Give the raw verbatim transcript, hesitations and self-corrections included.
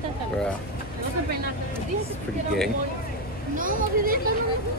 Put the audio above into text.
Bro, it's pretty gay.